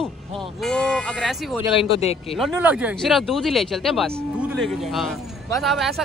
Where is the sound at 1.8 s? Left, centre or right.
Left.